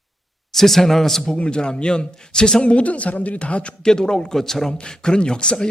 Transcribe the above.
세상에 나가서 복음을 전하면 세상 모든 사람들이 다 주께 돌아올 것처럼 그런 역사가.